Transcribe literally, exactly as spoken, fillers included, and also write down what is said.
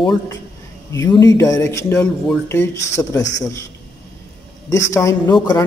Unidirectional voltage suppressor. This time no current.